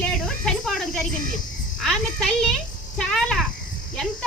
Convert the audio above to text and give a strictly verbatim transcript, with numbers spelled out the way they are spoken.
లేడు, చనిపోవడం జరిగింది. ఆమె తల్లి చాలా ఎంత.